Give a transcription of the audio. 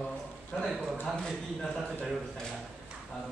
かなりこの感激なさってたようでしたが。